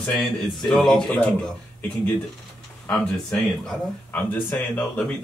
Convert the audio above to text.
Saying? It's still lost the battle though. It can get. I'm just saying though. I know. I'm just saying though. Let me.